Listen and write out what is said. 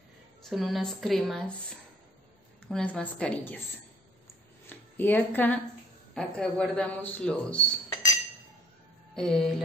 Son unas cremas, unas mascarillas. Y acá guardamos